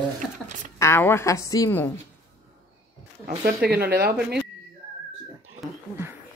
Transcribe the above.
Agua jacimo. A suerte que no le he dado permiso.